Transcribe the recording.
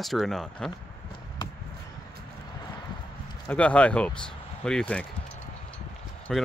Or not, huh? I've got high hopes. What do you think? We're gonna